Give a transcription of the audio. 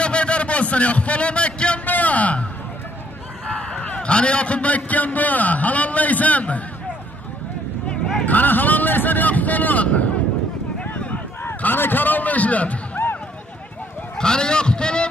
Qaytarib bo'lsin, Yoqub polvon mahkam bu. Qani Yoqub mahkam bu, halollaysan. Qani halollaysan Yoqub polvon. Qani karovni ishlat. Qani Yoqub polvon.